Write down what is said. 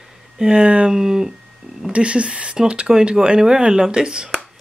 This is not going to go anywhere. I love this.